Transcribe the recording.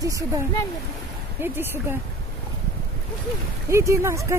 Иди сюда. Иди сюда. Иди, Наська.